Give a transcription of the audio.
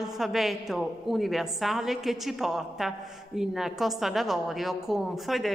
Alfabeto universale che ci porta in Costa d'Avorio con Frederico.